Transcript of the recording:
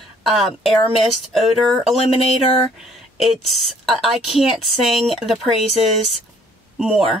Airmist Odor Eliminator. I can't sing the praises more.